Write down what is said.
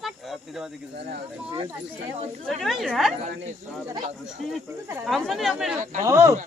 అమ్మని అమ్మాయి. బాబు.